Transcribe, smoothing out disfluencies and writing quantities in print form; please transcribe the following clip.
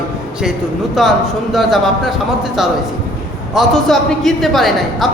সেহেতু নূতন সুন্দর জামা আপনার সামর্থ্যে চা রয়েছে, অথচ আপনি কিনতে পারেন নাই।